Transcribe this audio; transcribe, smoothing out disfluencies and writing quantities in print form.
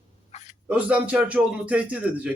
Özlem Çerçioğlu'nu tehdit edecek.